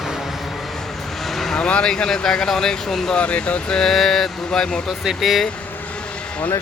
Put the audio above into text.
আমার এখানে জায়গাটা অনেক সুন্দর। এটা হচ্ছে Dubai motor city, অনেক।